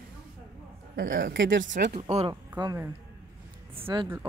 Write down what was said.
كيدير 9 الاورو quand même، 9.